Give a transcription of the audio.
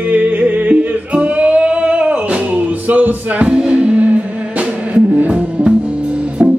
Is oh so sad.